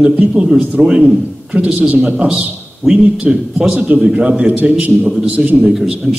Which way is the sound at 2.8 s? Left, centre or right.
Centre.